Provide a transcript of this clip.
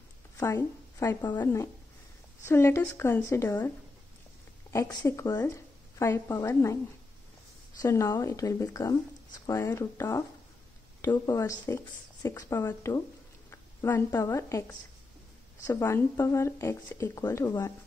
5, 5 power 9. So let us consider x equals 5 power 9. So now it will become square root of 2 power 6, 6 power 2, 1 power x. So 1 power x equal to 1.